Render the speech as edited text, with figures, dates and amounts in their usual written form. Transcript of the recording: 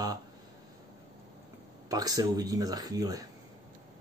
Pak se uvidíme za chvíli.